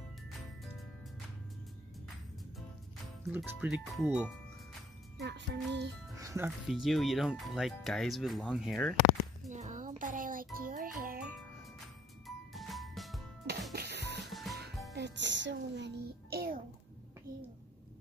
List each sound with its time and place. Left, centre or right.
3.3 s speech: centre
5.2 s music: right
6.1 s speech: centre
9.5 s music: right
12.3 s music: centre
13.7 s music: right
14.2 s music: centre
15.0 s music: right